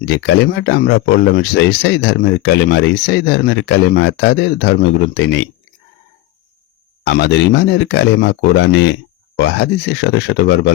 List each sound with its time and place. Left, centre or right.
0.1 s speech: left
7.0 s speech: left